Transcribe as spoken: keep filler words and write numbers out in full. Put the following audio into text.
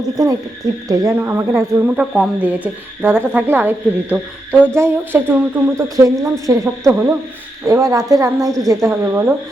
দিতে না একটু কিপটে জানো, আমাকে না চুরমুটা কম দিয়েছে, দাদাটা থাকলে আরেকটু দিত। তো যাই হোক, সে চুরমু টুরমু তো খেয়ে নিলাম, সেসব তো হলো। এবার রাতে রান্নায় তো যেতে হবে বলো।